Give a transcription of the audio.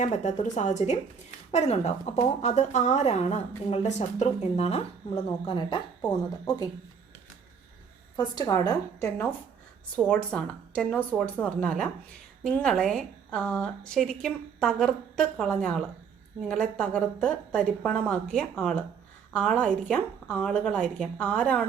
പറ്റാത്തൊരു സാഹചര്യം വരുന്നുണ്ടാവും. അപ്പോൾ അത് ആരാണ് നിങ്ങളുടെ ശത്രു എന്നാണ് നമ്മൾ നോക്കാനായിട്ട് പോകുന്നത്. Okay, first card 10 of Swords ആണ്. 10 ഓഫ് സ്വോർഡ്സ് എന്ന് പറഞ്ഞാൽ നിങ്ങളെ ശരിക്കും തകർത്ത് കളഞ്ഞ ആൾ, നിങ്ങളെ തകർത്ത് തരിപ്പണമാക്കിയ ആളായിരിക്കാം, ആളുകളായിരിക്കാം. ആരാണോ.